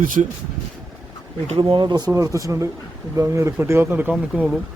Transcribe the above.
തിരിച്ച് ഇട്ടിട്ട് പോകുന്ന ഡ്രസ്സ് കൂടെ എടുത്ത് വെച്ചിട്ടുണ്ട്. ഇതങ്ങ് പെട്ടിക്കകത്ത് എടുക്കാൻ നിൽക്കുന്നുള്ളൂ.